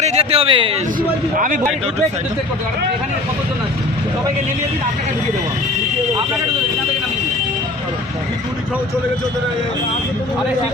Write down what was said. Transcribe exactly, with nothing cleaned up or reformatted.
যেতে হবে। আমি বাড়ি ঢুকবে কিন্তু চেক করতে পারবো। এখানে কতজন আছে সবাইকে নেমিয়ে দিন, আপনাকে ঢুকিয়ে দেবো। আপনাকে ঢুকিয়ে দেবো, এখান থেকে নামিয়ে দিন। চলে গেছে ওদের। আরে।